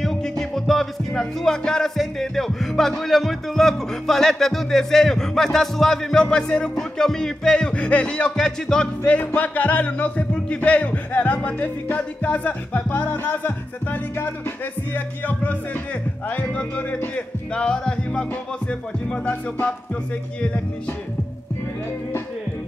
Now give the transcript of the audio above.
O Kiki Buttowski na sua cara, cê entendeu? Bagulho é muito louco, faleta é do desenho, mas tá suave, meu parceiro, porque eu me empenho. Ele é o Cat Dog feio pra caralho, não sei por que veio. Era pra ter ficado em casa, vai para a NASA, cê tá ligado? Esse aqui é o proceder. Aê, doutor ET, da hora rima com você. Pode mandar seu papo que eu sei que ele é clichê. Ele é clichê.